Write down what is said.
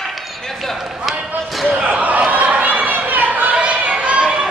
Hands up.